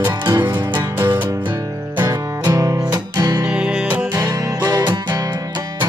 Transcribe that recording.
Sitting in limbo.